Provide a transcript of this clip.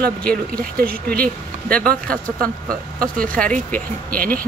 ديالو الا احتاجيتو ليه دابا، خاصة في فصل الخريف، يعني.